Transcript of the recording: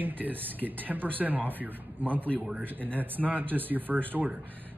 Get 10% off your monthly orders, and that's not just your first order.